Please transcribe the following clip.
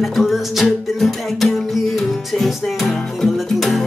Like a lust chip in the pack, I'm you taste down. Finger looking good.